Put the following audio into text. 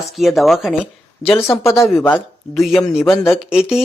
शासकीय दवाखाने, जलसंपदा विभाग, दुय्यम निबंधक येथेही.